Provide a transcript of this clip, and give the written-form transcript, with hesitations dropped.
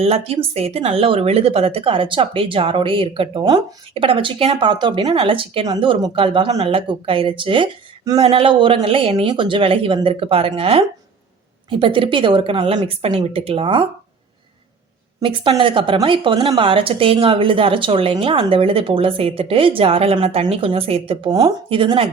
எல்லாத்தையும் சேர்த்து நல்ல ஒரு விழுது பதத்துக்கு அரைச்சி அப்படியே ஜாரோடயே இருக்கட்டும். இப்போ நம்ம சிக்கனை பார்த்தோம் அப்படின்னா நல்லா சிக்கன் வந்து ஒரு முக்கால் பாகம் நல்லா குக் ஆயிருச்சு. நல்லா ஓரங்களில் எண்ணெயும் கொஞ்சம் விலகி வந்திருக்கு பாருங்கள். இப்போ திருப்பி இதை ஒருக்க நல்லா மிக்ஸ் பண்ணி விட்டுக்கலாம். மிக்ஸ் பண்ணதுக்கப்புறமா இப்போ வந்து நம்ம அரைச்ச தேங்காய் விழுது அரைச்சோம் இல்லைங்களா, அந்த விழுது இப்போ உள்ளே சேர்த்துட்டு ஜாரில் நம்ம தண்ணி கொஞ்சம் சேர்த்துப்போம். இது வந்து நான்